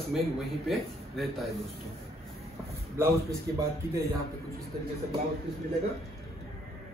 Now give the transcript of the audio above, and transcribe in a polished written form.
Main वहीं पे रहता है दोस्तों। ब्लाउज पीस की बात की जाए, यहाँ पे कुछ इस तरीके से ब्लाउज पीस मिलेगा।